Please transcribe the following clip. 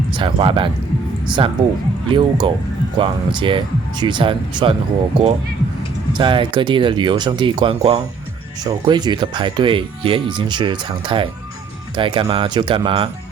踩滑板、散步、遛狗、逛街、聚餐、涮火锅，在各地的旅游胜地观光，守规矩的排队也已经是常态，该干嘛就干嘛。